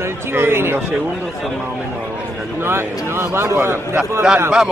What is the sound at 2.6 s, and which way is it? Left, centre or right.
Speech, right.